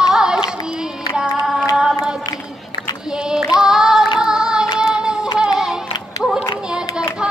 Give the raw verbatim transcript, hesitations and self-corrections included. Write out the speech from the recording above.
श्री राम की। ये रामायण है पुण्य कथा।